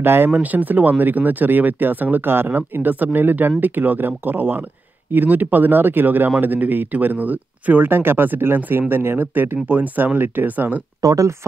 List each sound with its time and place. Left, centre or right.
0.0 s speech: right
0.3 s speech: right
11.0 s speech: right